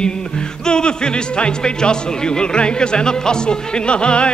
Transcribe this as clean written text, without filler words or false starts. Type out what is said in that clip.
Though the Philistines may jostle, you will rank as an apostle in the high.